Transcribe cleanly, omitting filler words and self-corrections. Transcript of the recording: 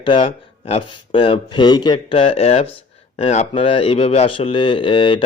একটা ফেক একটা অ্যাপস। আপনারা এইভাবে আসলে এটা।